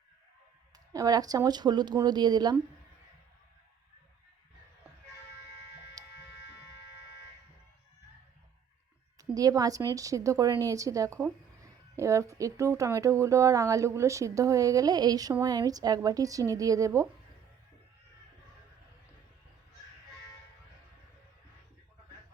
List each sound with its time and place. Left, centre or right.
0.9 s a woman's voice: centre
9.3 s a woman's voice: centre